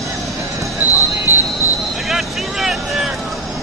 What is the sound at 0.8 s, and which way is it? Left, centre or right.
Basketball bounce, right.